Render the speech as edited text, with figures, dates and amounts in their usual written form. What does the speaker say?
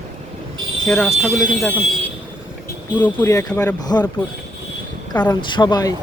সে রাস্তাগুলো কিন্তু এখন পুরোপুরি একেবারে ভরপুর, কারণ সবাই।